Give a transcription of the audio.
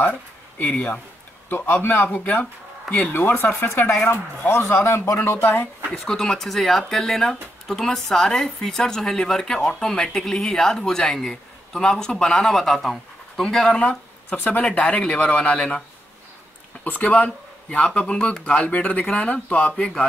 Area. तो अब मैं आपको क्या, ये लोअर सरफेस का डायग्राम बहुत ज़्यादा इंपॉर्टेंट होता है, इसको तुम अच्छे से याद कर लेना, तो तुम्हें सारे फीचर जो है लिवर के ऑटोमेटिकली ही याद हो जाएंगे। तो मैं आपको उसको बनाना बताता हूँ। तुम क्या करना, सबसे पहले डायरेक्ट लिवर बना लेना। उसके बाद यहाँ पे अपन को गाल ब्लेडर दिख रहा है ना, तो आप ये गाल